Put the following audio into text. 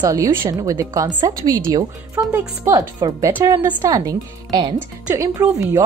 Solution with the concept video from the expert for better understanding and to improve your